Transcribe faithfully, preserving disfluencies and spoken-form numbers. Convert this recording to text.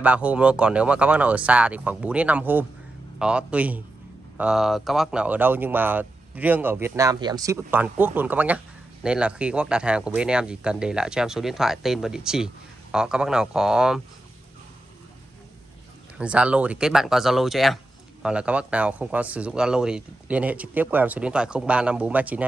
Ba hôm thôi. Còn nếu mà các bác nào ở xa thì khoảng bốn đến năm hôm. Đó, tùy uh, các bác nào ở đâu, nhưng mà riêng ở Việt Nam thì em ship toàn quốc luôn các bác nhé. Nên là khi các bác đặt hàng của bên em chỉ cần để lại cho em số điện thoại, tên và địa chỉ. Đó, các bác nào có Zalo thì kết bạn qua Zalo cho em. Hoặc là các bác nào không có sử dụng Zalo thì liên hệ trực tiếp qua em số điện thoại không ba năm bốn ba chín hai.